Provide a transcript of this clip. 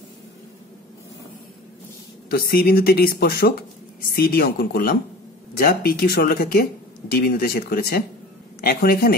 তো সি বিন্দুতে একটি স্পর্শক সিডি অঙ্কন করলাম, যা PQ সরলরেখাকে ডি বিন্দুতে ছেদ করেছে। এখন এখানে